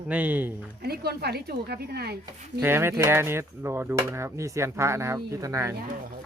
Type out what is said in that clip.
นี่ อันนี้กวนฝ่าลิจูค่ะพี่ทนายมี แท้ไม่แท้นี้รอดูนะครับ นี่เซียนพระนะครับพี่ทนาย ครับ